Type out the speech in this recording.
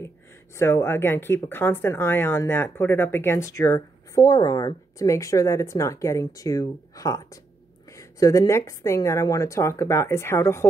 So again, keep a constant eye on that. Put it up against your forearm to make sure that it's not getting too hot. So the next thing that I want to talk about is how to hold.